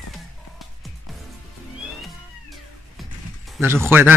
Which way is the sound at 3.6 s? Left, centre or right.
Centre.